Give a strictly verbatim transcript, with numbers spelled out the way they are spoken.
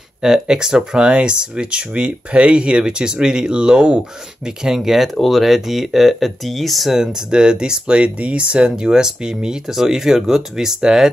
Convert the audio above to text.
Uh, extra price which we pay here, which is really low, we can get already a, a decent the display, decent U S B meter. So if you're good with that,